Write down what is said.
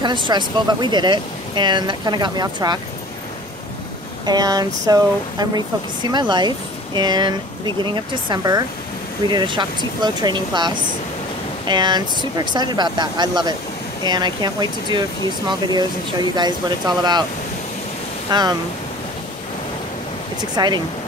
Kind of stressful, but we did it, and that kind of got me off track. And so I'm refocusing my life. In the beginning of December, we did a ShaktiFlow training class, and super excited about that. I love it. And I can't wait to do a few small videos and show you guys what it's all about. It's exciting.